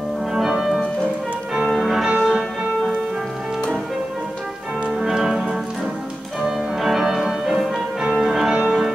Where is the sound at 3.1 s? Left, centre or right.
Centre.